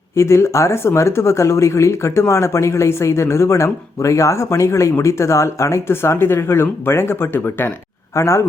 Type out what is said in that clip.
இதில் அரசு மருத்துவக் கல்லூரிகளில் கட்டுமான பணிகளை செய்த நிறுவனம் முறையாக பணிகளை முடித்ததால் அனைத்து சான்றிதழ்களும் வழங்கப்பட்டு விட்டன. ஆனால்